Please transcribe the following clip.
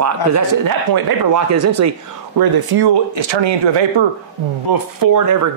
Because that's at that point, vapor lock is essentially where the fuel is turning into a vapor before it ever